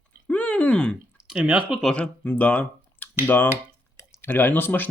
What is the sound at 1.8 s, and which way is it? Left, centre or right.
Speech, centre.